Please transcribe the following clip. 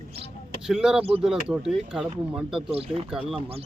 చిల్లర బుద్ధులతోటి, కడుపు మంటతోటి, కళ్ళ మంట.